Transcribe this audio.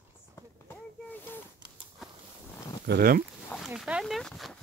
Gel gel gel. Karım. Efendim?